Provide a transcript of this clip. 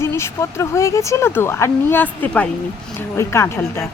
জিনিসপত্র হয়ে গেছিলো তো আর নিয়ে আসতে পারিনি ওই কাঁঠালটা।